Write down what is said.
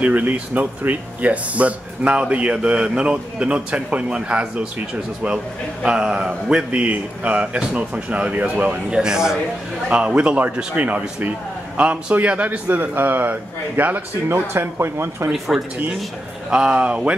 Released Note 3. Yes. But now the Note 10.1 has those features as well, with the S Note functionality as well, and with a larger screen, obviously. So yeah, that is the Galaxy Note 10.1 2014. When